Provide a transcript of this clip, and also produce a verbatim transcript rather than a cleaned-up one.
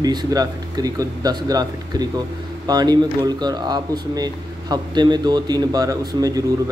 बीस ग्राम फिटकरी को, दस ग्राम फिटकरी को पानी में घोलकर आप उसमें हफ्ते में दो तीन बार उसमें ज़रूर।